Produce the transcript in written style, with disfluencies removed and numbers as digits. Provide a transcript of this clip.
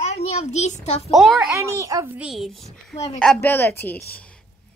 Any of these stuff. Or any of these abilities.